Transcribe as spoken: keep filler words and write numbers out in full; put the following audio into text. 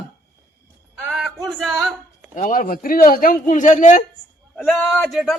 આ કોણ છે આ? અમારો ભત્રીજો છે. કેમ, કોણ છે એટલે? એટલે આ જેઠા.